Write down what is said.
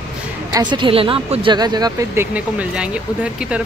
ऐसे ठेले ना आपको जगह जगह पे देखने को मिल जाएंगे। उधर की तरफ।